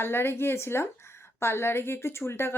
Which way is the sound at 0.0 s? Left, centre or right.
Left.